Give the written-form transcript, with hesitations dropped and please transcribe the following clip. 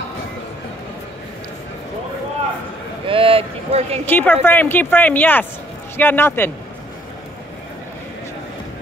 Good. Keep working. Keep her frame. Keep frame. Yes. She's got nothing.